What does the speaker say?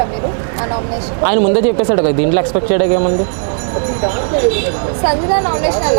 మీరు ఆ నామినేషన్? ఆయన ముందే చెప్పేశాడు కదా, దీంట్లో ఎక్స్పెక్ట్ చేయడానికి ఏముంది? సంజన నామినేషన్ ఎలా?